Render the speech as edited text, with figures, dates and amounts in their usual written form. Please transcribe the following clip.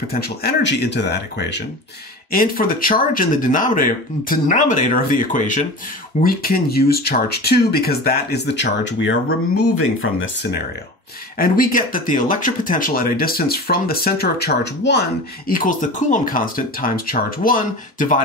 potential energy into that equation. And for the charge in the denominator of the equation, we can use charge 2 because that is the charge we are removing from this scenario. And we get that the electric potential at a distance from the center of charge 1 equals the Coulomb constant times charge 1 divided